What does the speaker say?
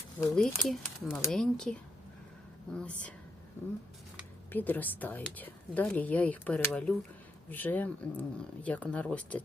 Великі, маленькі, ось, підростають. Далі я їх перевалю вже, як наростять.